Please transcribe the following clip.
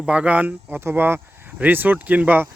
বাগান অথবা রিসোর্ট কিংবা।